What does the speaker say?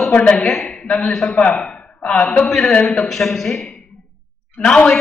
ಕೊಂಡಂಗೆ ನನ್ನಲ್ಲಿ ಸ್ವಲ್ಪ ತಪ್ಪಿದ್ರೆ ದಯವಿಟ್ಟು ಕ್ಷಮಿಸಿ. ನಾವು.